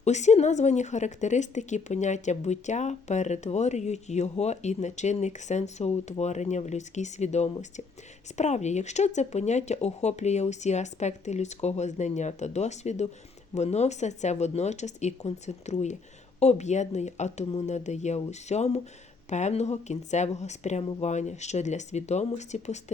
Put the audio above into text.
Усі названі характеристики поняття буття перетворюють його і на чинник сенсоутворення в людській свідомості. Справді, якщо це поняття охоплює усі аспекти людського знання та досвіду, воно все це водночас і концентрує, об'єднує, а тому надає усьому певного кінцевого спрямування, що для свідомості.